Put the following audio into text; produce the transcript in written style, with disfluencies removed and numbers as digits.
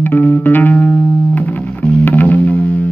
(no speech)